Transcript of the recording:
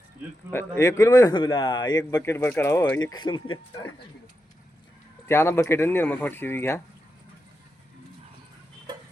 1 kilo मध्ये बोला, एक बकेट भर करा हो. 1 किलो मध्ये त्यांना बकेट निरमा फटशी घ्या.